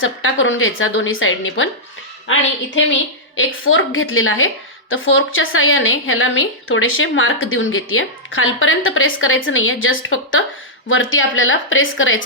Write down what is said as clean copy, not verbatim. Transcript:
चपटा करून घ्यायचा दोन्ही साईडनी पण. आणि इथे मी एक फोर्क घेतलेला आहे, तर फोर्कच्या साहाय्याने ह्याला मी थोडेसे मार्क देऊन घेते. खालपर्यंत प्रेस करायचं नाही आहे, जस्ट फक्त वरती आपल्याला प्रेस करायचं.